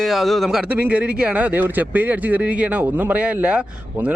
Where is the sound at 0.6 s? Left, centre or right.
Right.